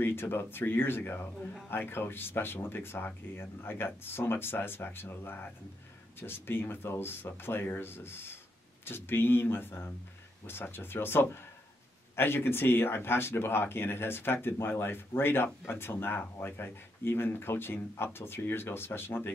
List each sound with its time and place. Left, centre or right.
0.0 s speech: left